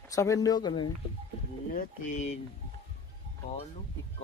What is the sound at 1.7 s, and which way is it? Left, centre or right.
Speech, left.